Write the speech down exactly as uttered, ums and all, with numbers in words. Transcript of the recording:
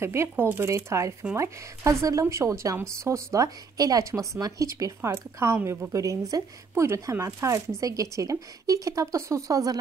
Bir kol böreği tarifim var. Hazırlamış olacağımız sosla el açmasından hiçbir farkı kalmıyor bu böreğimizin. Buyurun hemen tarifimize geçelim. İlk etapta sosu hazırlamak.